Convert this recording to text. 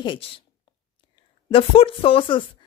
The food sources